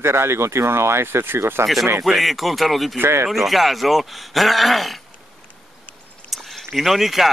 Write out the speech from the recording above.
Collaterali continuano a esserci costantemente. Che sono quelli che contano di più. Certo. In ogni caso,